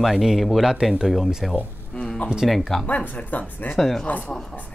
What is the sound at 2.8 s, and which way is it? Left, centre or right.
Speech, left.